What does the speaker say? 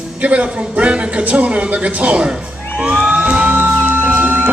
Give it up from Brandon Katona on the guitar.